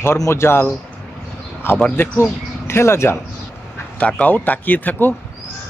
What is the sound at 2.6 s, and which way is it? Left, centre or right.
Speech, left.